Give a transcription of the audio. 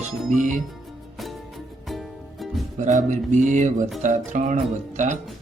2 બરાબર 2 વત્તા 3 વત્તા.